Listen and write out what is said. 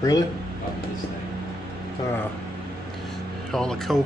Really? Up this thing. All the